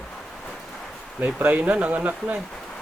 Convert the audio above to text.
May fry na, nanganak na eh.